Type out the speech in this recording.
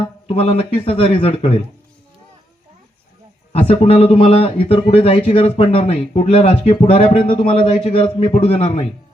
तुम्हाला नक्कीच त्याचा रिझल्ट कळेल. असं कुणाला तुम्हाला इतर कुठे जायची गरज पडणार नाही. कुठल्या राजकीय पुढाऱ्यापर्यंत तुम्हाला जायची गरज मी पडू देणार नाही.